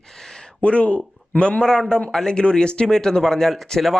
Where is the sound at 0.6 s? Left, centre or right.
Left.